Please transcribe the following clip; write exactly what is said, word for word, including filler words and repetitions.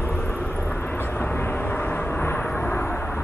(no speech)